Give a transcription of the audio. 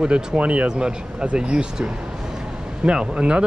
With a 20 as much as I used to. Now, another